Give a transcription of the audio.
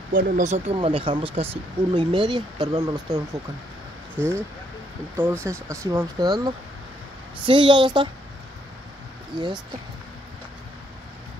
Bueno, nosotros manejamos casi 1.5, perdón, no lo estoy enfocando. ¿Sí? Entonces así vamos quedando. Sí, ya está. Y esto.